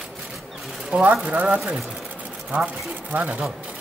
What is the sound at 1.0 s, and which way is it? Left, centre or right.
Speech, right.